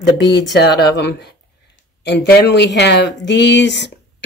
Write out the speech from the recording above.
the beads out of them. And then we have these.